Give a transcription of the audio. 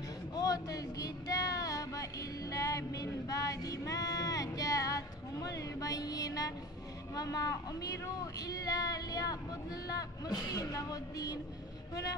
أوتوا الكتاب إلا من بعد ما جاءتهم البينة وما أمروا إلا ليعبدوا الله مخلصين له الدين.